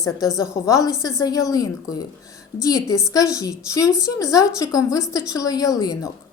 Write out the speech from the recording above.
Та заховалися за ялинкою. Діти, скажіть, чи усім зайчикам вистачило ялинок?